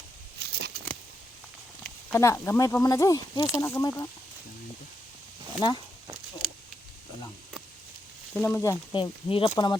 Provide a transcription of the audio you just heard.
Kana gamay pa man na dyan. Yes, sana gamay pa. Na. Lang. Tingnan mo dyan. Kay hirap pa naman.